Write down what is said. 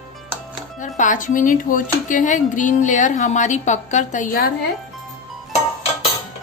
इधर 5 मिनट हो चुके हैं, ग्रीन लेयर हमारी पककर तैयार है।